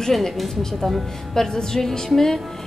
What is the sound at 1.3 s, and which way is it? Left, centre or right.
A woman's voice, centre.